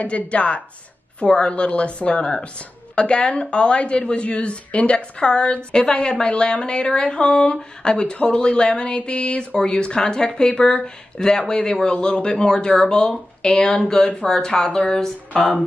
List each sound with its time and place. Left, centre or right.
0.3 s a woman's voice: left